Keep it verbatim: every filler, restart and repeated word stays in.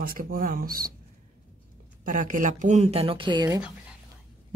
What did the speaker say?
Más que podamos para que la punta no quede.